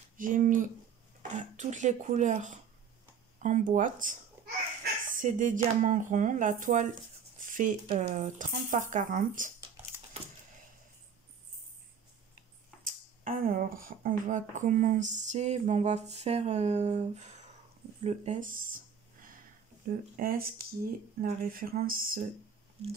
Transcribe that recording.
J'ai mis toutes les couleurs en boîte. C'est des diamants ronds. La toile fait 30 par 40. Alors, on va commencer. On va faire le S. Le S qui est la référence.